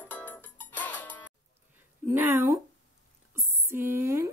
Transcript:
Now, Sin.